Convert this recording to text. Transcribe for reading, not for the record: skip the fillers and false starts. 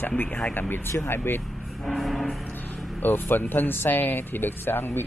Trang bị hai cảm biến trước hai bên. Ở phần thân xe thì được trang bị.